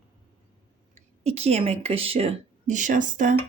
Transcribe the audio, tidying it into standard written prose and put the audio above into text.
2 yemek kaşığı nişasta.